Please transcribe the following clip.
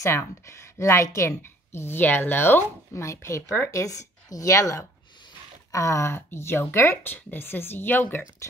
Sound. Like in yellow, my paper is yellow. Yogurt, this is yogurt.